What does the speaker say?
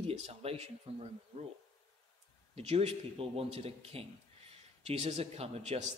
Salvation from Roman rule. The Jewish people wanted a king. Jesus had come just